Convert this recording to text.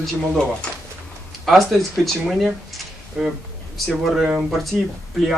Moldova. Astăzi, cât și mâine, se vor împărți.